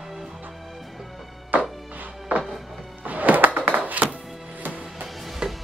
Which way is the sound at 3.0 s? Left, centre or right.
Right.